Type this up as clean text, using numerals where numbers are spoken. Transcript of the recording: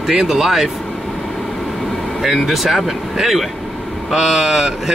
Day in the life, and this happened. Anyway,